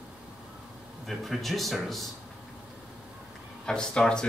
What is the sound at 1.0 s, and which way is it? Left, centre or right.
A man's voice, centre.